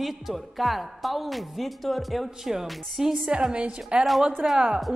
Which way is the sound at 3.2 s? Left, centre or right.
Right.